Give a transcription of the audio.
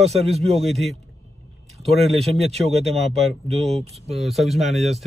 Service भी हो गई थी, थोड़े रिलेशन भी अच्छे हो गए थे वहाँ पर जो सर्विस मैनेजर्स थे।